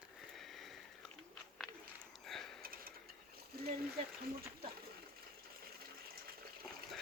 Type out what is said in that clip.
Güllerimiz hep tomurcukta.